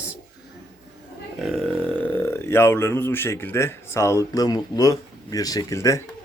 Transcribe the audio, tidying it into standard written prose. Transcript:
Yavrularımız bu şekilde sağlıklı, mutlu bir şekilde.